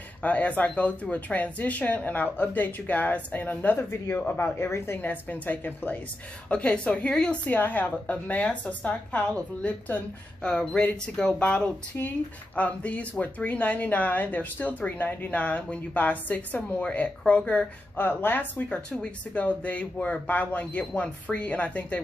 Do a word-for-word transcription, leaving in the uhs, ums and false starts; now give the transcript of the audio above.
Uh, as I go through a transition, and I'll update you guys in another video about everything that's been taking place. Okay, so here you'll see I have a, a mass, a stockpile of Lipton uh, ready to go bottled tea. Um, these were three ninety-nine. They're still three ninety-nine when you buy six or more at Kroger. Uh, last week or two weeks ago, they were buy one, get one free, and I think they